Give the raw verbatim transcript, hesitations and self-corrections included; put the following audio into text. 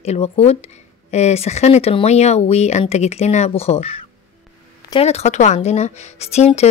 الوقود آه، سخنت المية وأنتجت لنا بخار. تالت خطوة عندنا steam.